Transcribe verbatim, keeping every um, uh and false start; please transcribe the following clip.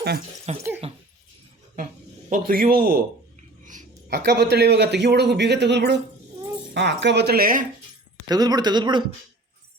ಹಾಂ ಹಾಂ ಹಾಂ ಹೋಗಿ ತೆಗಿ ಹೋಗು. ಅಕ್ಕ ಬತ್ತಳೆ ಇವಾಗ, ತೆಗಿ ಹೊಡಗು, ಬೀಗ ತೆಗೆದ್ಬಿಡು. ಹಾಂ, ಅಕ್ಕ ಬತ್ತಳೆ, ತೆಗೆದ್ಬಿಡು, ತೆಗೆದ್ಬಿಡು.